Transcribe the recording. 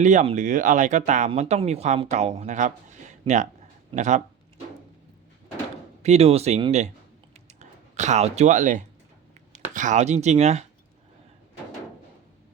ลี่ยมหรืออะไรก็ตามมันต้องมีความเก่านะครับ เนี่ยนะครับ พี่ดูสิงห์ดิ ขาวจั๊วะเลย ขาวจริง ๆ นะ